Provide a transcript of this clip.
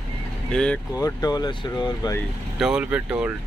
एक और टोल है सरोवर भाई, टोल पे टोल।